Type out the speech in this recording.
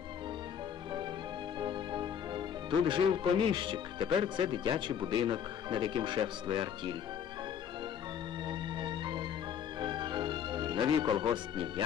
Тут жив поміщик, тепер це дитячий будинок, над яким шефствує артіль. Нові колгоспні.